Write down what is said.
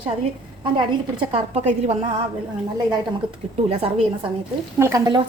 പക്ഷേ അതിന്റെ അടിയിൽ പിടിച്ച കറുപ്പൊക്കെ ഇതിൽ വന്നാൽ ആ നല്ല ഇതായിട്ട് നമുക്ക് കിട്ടൂല സെർവ് ചെയ്യുന്ന സമയത്ത്. നിങ്ങൾ കണ്ടല്ലോ.